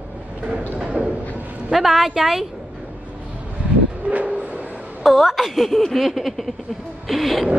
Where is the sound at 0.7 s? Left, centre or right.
Right.